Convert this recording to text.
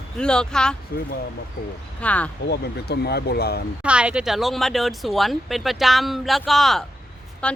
เหรอคะ ซื้อมาปลูก ค่ะ เพราะว่ามันเป็นต้นไม้โบราณ ชายก็จะลงมาเดินสวนเป็นประจำแล้วก็ตอน